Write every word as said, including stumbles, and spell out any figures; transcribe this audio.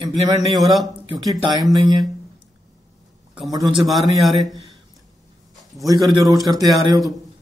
Implement नहीं हो रहा क्योंकि टाइम नहीं है, कंफर्ट जोन से बाहर नहीं आ रहे, वही करो जो रोज करते आ रहे हो तो।